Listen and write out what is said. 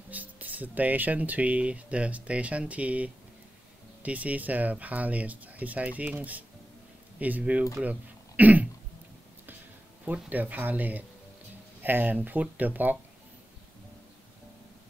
Station 3, the station T. This is a pallet sizing. It will put the pallet and put the box.